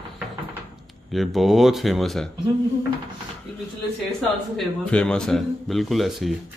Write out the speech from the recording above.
ये बहुत फेमस है। ये पिछले 6 साल से फेमस। फेमस है, बिल्कुल ऐसे ही है।